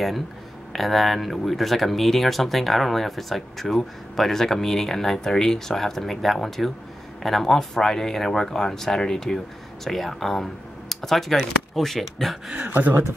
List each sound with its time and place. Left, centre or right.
0.7 s speech: centre
12.5 s speech: right